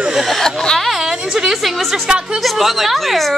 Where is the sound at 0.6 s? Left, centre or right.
Centre.